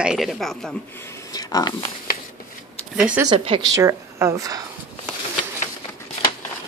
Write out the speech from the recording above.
Excited about them. This is a picture of